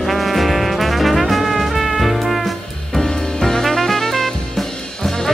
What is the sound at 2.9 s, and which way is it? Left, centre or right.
Music, centre.